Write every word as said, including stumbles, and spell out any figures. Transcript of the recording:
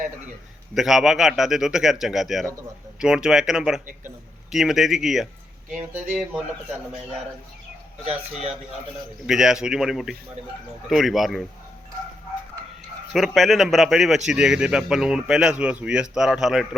ਦੀ ਹੈ ਜੀ। ਦਿਖਾਵਾ ਘਾਟਾ ਤੇ ਦੁੱਧ ਖੈਰ ਚੰਗਾ ਤਿਆਰ ਆ। ਦੁੱਧ ਵੱਧ ਆ। ਚੋਣ ਚ ਇੱਕ ਨੰਬਰ। ਇੱਕ ਨੰਬਰ। ਕੀਮਤ ਇਹਦੀ ਕੀ ਆ? ਕੀਮਤ ਇਹਦੀ ਮੁੱਲ ਪਚਾਨਵੇਂ ਹਜ਼ਾਰ ਆ ਜੀ, ਪਚਾਸੀ ਹਜ਼ਾਰ ਦੀ ਹਾਂ ਤੇ ਨਾ ਦੇ। ਗੁੰਜਾਇਸ਼ ਹੋ ਜੂ ਮਾੜੀ ਮੋਟੀ? ਮਾੜੀ ਮੋਟੀ ਮੌਕੇ। ਧੋਰੀ ਬਾਹਰ ਨੂੰ। ਸਰ, ਪਹਿਲੇ ਨੰਬਰ ਆ ਪਹਿਲੀ ਬੱਚੀ ਦੇਖਦੇ ਪਿਆ ਪਲੂਣ, ਪਹਿਲਾ ਸੂਆ ਸੂਈ ਆ, ਸਤਾਰਾਂ ਅਠਾਰਾਂ ਲੀਟਰ।